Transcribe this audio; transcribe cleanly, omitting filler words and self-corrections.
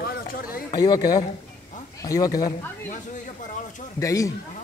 Ahí va a quedar. Ahí va a quedar. De ahí.